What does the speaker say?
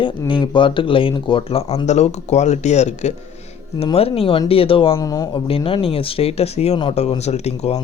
நீங்கள் பாட்டுக்கு லைனுக்கு ஓட்டலாம். அந்தளவுக்கு குவாலிட்டியாக இருக்குது. இந்த மாதிரி நீங்கள் வண்டி ஏதோ வாங்கணும் அப்படின்னா நீங்கள் ஸ்ட்ரெயிட்டாக சியோன் ஆட்டோ கன்சல்டிங்க்கு வாங்க.